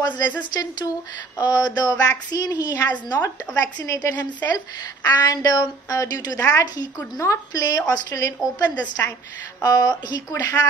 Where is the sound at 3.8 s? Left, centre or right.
Left.